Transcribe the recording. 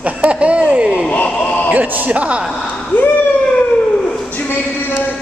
Hey! Good shot! Woo! Did you mean to do that?